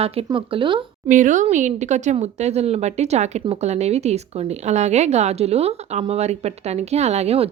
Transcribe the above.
Jacket ముక్కలు మీరు మీ ఇంటికి వచ్చే ముత్తైదులను బట్టి జాకెట్ ముక్కలు అనేవి తీసుకోండి. అలాగే గాజులు అమ్మవారికి పెట్టడానికి, అలాగే.